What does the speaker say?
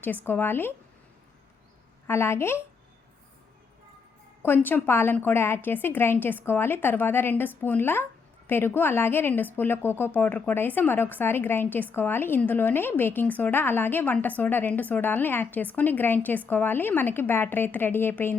చేసుకోవాలి. అలాగే కొంచెం పాలను కూడా యాడ్ చేసి గ్రైండ్ చేసుకోవాలి. తర్వాత 2 స్పూన్ల పెరుగు అలాగే 2 స్పూన్ల కోకో పౌడర్ కూడా వేసి మరొకసారి గ్రైండ్ చేసుకోవాలి. ఇందులోనే బేకింగ్ సోడా అలాగే వంట సోడా 2 సోడాలను యాడ్ చేసుకొని గ్రైండ్ చేసుకోవాలి. మనకి బ్యాటర్ అయితే రెడీ అయిపోయింది.